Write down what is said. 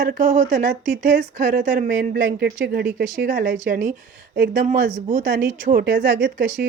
सारखं होतं ना, तिथेच खरं तर मेन ब्लँकेटची घडी कशी घालायची आणि एकदम मजबूत आणि छोट्या जागेत कशी.